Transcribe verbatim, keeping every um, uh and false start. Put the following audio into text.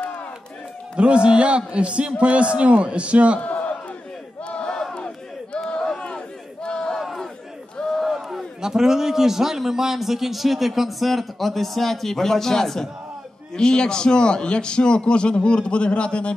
Друзі, я всім поясню, що на превеликий жаль, ми маємо закінчити концерт о десятій п'ятнадцять. І якщо, якщо кожен гурт буде грати на